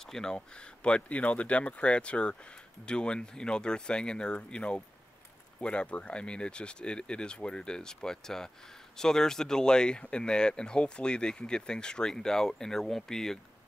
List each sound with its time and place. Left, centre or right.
0.0 s speech: centre